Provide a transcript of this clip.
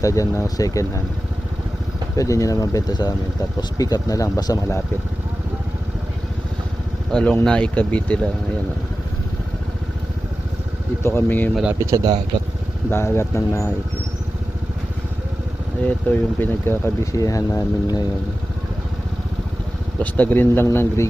Dyan ng second hand. Pwede nyo naman benta sa amin. Tapos pick up na lang basta malapit. Along Naic Cavite lang. Ayan o. Dito kami ngayon malapit sa dagat. Dagat ng Naic. Ito yung pinagkakabisihan namin ngayon. Basta green lang ng green.